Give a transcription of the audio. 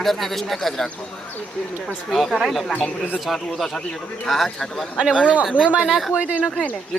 15થી 20% જ રાખવાનું. કંપની છાંટવું હોય તો છાંટી શકે. હા, છાંટવાનું. અને મૂળમાં નાખવું હોય તો એ નખાય ને?